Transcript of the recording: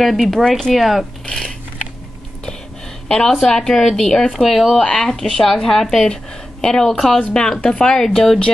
Going to be breaking up. And also after the earthquake, a little aftershock happened, and it will cause Mount the Fire Dojo.